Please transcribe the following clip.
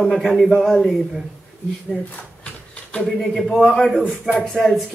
Man kann überall leben. Ich net. Da bin ich geboren und aufgewachsen als